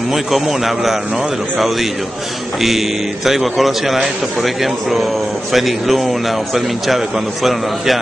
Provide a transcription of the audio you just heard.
Muy común hablar, ¿no?, de los caudillos, y traigo a colación a esto, por ejemplo, Félix Luna o Fermín Chávez cuando fueron a los.